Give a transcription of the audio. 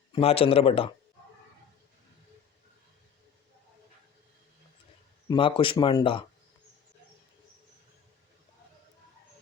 मा चंद्रबटा, मा कुष्मांडा.